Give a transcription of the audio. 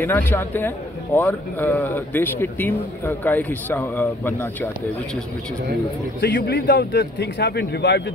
देना चाहते हैं और देश की टीम का एक हिस्सा बनना चाहते हैं, which is beautiful. So you believe now the things have been revived?